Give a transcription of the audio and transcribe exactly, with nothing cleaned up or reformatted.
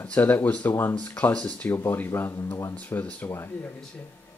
So that was the ones closest to your body rather than the ones furthest away? Yeah, I guess, yeah.